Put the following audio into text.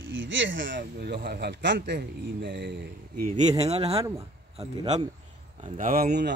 Y dicen los asaltantes y dicen a las armas a tirarme. Andaban una.